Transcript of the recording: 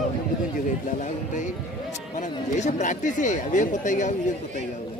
ముందు కొంచెం ఇట్లా అలాగుంటాయి. మనం చేసే ప్రాక్టీసే, అవేం కొత్తవి కావు, ఇవేం కొత్తవి కావు.